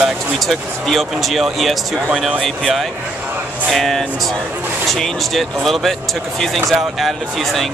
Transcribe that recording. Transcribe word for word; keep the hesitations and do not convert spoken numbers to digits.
Fact, we took the OpenGL E S two point oh A P I and changed it a little bit, took a few things out, added a few things.